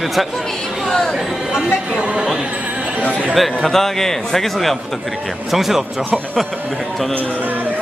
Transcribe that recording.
네, 간단하게 자기소개 한번 부탁드릴게요. 정신 없죠? 네. 저는.